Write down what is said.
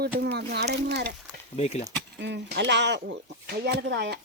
വീട്ടിൽ നിന്ന് വന്ന് ആടെ നേരെ. ബൈക്കിലാ? അല്ല, കയ്യാലക്ക് തായ.